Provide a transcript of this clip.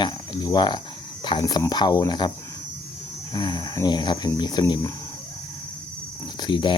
หรือว่าฐานสำเภานะครับ นี่นะครับเห็นมีสนิม สีแด